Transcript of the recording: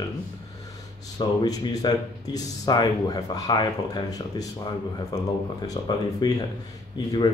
So which means that this side will have a higher potential, this one will have a low potential. But if we integrate